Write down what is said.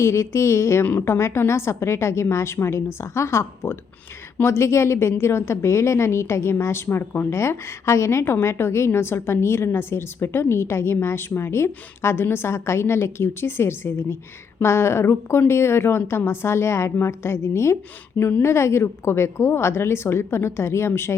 ಈ ರೀತಿ ಟೊಮೆಟೊನ ಸಪ್ರೇಟಾಗಿ ಮ್ಯಾಶ್ ಮಾಡಿನೂ ಸಹ ಹಾಕ್ಬೋದು. ಮೊದಲಿಗೆ ಅಲ್ಲಿ ಬೆಂದಿರೋಂಥ ಬೇಳೆನ ನೀಟಾಗಿ ಮ್ಯಾಶ್ ಮಾಡಿಕೊಂಡೆ. ಹಾಗೆಯೇ ಟೊಮೆಟೊಗೆ ಇನ್ನೊಂದು ಸ್ವಲ್ಪ ನೀರನ್ನು ಸೇರಿಸ್ಬಿಟ್ಟು ನೀಟಾಗಿ ಮ್ಯಾಶ್ ಮಾಡಿ ಅದನ್ನು ಸಹ ಕೈನಲ್ಲೇ ಕಿವುಚಿ ಸೇರಿಸಿದ್ದೀನಿ. ರುಬ್ಕೊಂಡಿರೋಂಥ ಮಸಾಲೆ ಆ್ಯಡ್ ಮಾಡ್ತಾಯಿದ್ದೀನಿ. ನುಣ್ಣದಾಗಿ ರುಬ್ಕೋಬೇಕು, ಅದರಲ್ಲಿ ಸ್ವಲ್ಪನೂ ತರಿ ಅಂಶ.